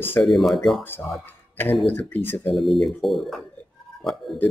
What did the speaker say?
Sodium hydroxide and with a piece of aluminium foil on there. Right, we did.